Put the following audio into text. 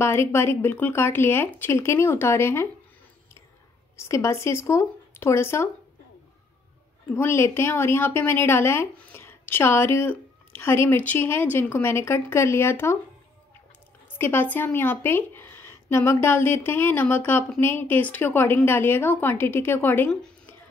बारीक बारीक बिल्कुल काट लिया है, छिलके नहीं उतारे हैं। उसके बाद से इसको थोड़ा सा भून लेते हैं। और यहाँ पे मैंने डाला है 4 हरी मिर्ची है जिनको मैंने कट कर लिया था। इसके बाद से हम यहाँ पे नमक डाल देते हैं। नमक आप अपने टेस्ट के अकॉर्डिंग डालिएगा, क्वांटिटी के अकॉर्डिंग।